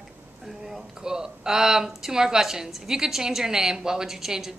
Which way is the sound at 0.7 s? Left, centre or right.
Centre.